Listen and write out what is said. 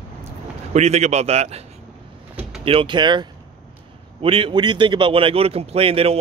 What do you think about that? You don't care? What do you think about when I go to complain, they don't